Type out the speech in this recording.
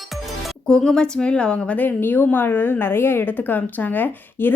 குங்குமச்சிமிழ் அவங்க வந்து new model நிறைய எடுத்து காமிச்சாங்க.